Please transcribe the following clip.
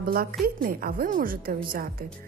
Блакитний, а ви можете взяти.